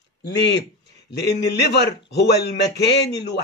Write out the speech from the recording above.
ليه؟ لأن ال liver هو المكان الوحيد.